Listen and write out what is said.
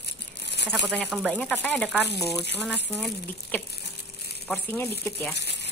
Pas aku tanya ke mbaknya, katanya ada karbo, cuma nasinya dikit, porsinya dikit ya.